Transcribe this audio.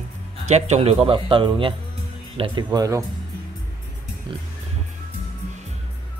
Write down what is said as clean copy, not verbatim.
Chép chung đều có bọc từ luôn nha, đẹp tuyệt vời luôn.